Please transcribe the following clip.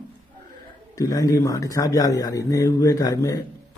ဒီ line လေးမှာတခြားပြစရာတွေနေဦးပဲဒါပေမဲ့။